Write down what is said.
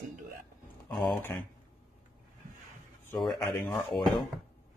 Do that. Oh, okay. So we're adding our oil.